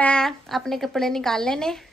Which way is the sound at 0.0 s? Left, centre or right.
Centre.